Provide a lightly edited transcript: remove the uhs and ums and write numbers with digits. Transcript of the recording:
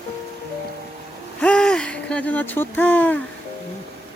아, 그나저나 좋다.